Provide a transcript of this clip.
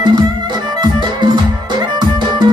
(no speech)